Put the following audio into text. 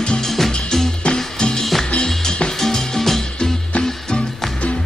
(no speech)